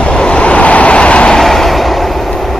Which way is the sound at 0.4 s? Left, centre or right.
Left.